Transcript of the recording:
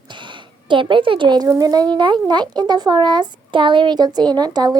ကဲပရိသတ်တွေလိုမျိုး99 Night in the Forest ကားလေးတွေကိုကြည့်ရင်တော့ဒါလ